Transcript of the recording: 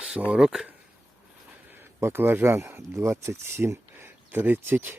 40. Баклажан 27-30.